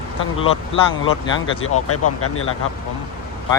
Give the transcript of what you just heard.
ทั้งรถล่างรถหยังก็สิออกไปพร้อมกันนี่แหละครับ ผมไป